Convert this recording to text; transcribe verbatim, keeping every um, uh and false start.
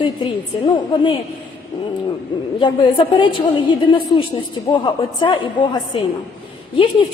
Трійці. Ну, вони якби заперечували єдиносущності Бога Отця і Бога Сина. Їхні